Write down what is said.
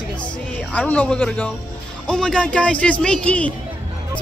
You can see, I don't know where we're gonna go. Oh my god, guys, there's Mickey!